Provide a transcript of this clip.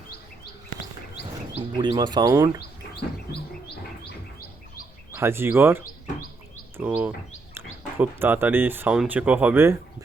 বুড়িমা সাউন্ড, হাজিগড়। তো খুব তাড়াতাড়ি সাউন্ড চেকও হবে।